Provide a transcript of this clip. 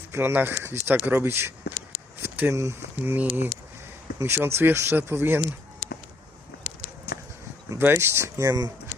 W planach gdzieś tak robić w tym miesiącu jeszcze powinien wejść. Nie wiem.